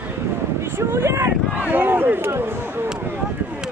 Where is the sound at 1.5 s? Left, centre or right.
Right.